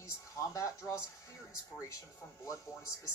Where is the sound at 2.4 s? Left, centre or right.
Left.